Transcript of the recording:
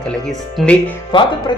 కలిగిస్తుంది. వాత.